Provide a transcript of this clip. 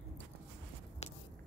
(no speech)